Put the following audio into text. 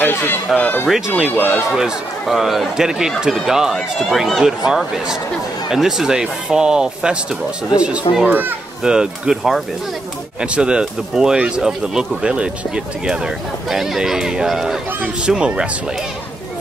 As it originally was dedicated to the gods to bring good harvest. And this is a fall festival, so this is for the good harvest. And so the boys of the local village get together and they do sumo wrestling.